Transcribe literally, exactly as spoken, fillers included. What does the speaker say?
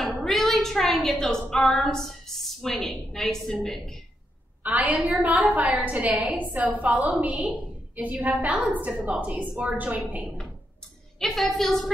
Really try and get those arms swinging nice and big. I am your modifier today, so follow me if you have balance difficulties or joint pain. If that feels